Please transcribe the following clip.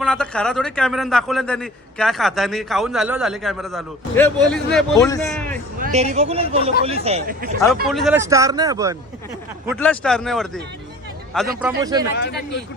पण आता खरा थोडी कॅमेरा दाखवलं त्यांनी काय खाता नाही, खाऊन झालं झाले कॅमेरा चालू. हे पोलीस नाही, पोलीस नाही. डेरी बघूनच बोललो पोलीस आहे. अरे पोलिसाला स्टार नाही आपण, कुठला स्टार नाही वरती अजून प्रमोशन.